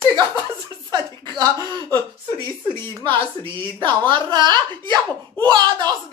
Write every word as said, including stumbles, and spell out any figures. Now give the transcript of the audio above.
제가 마술사니까 어, 수리 수리 마술이 나와라. 야, 뭐, 와, 나왔어.